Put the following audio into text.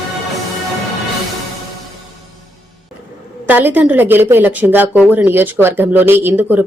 తల్లిదండ్రుల గెలుపే లక్ష్యంగా కోవూరు నియోజకవర్గంలోని ఇందుకూరు.